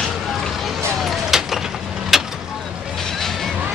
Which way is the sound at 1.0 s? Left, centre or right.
Centre.